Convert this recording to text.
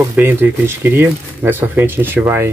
Ficou bem do jeito que a gente queria. Mais pra frente a gente vai